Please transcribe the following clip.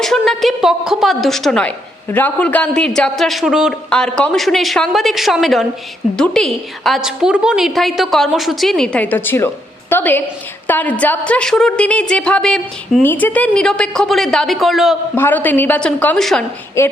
Commission নাকি পক্ষপাত দুষ্ট নয়। রাহুল গান্ধীর যাত্রা শুরুর আর কমিশনের সাংবাদিক সম্মেলন দুটি আজ পূর্ব নির্ধারিত কর্মসূচি নির্ধারিত ছিল। তবে তার যাত্রা শুরুর দিনেই যেভাবে নিজেদের নিরপেক্ষ বলে দাবি করল ভারতের নির্বাচন কমিশন, এর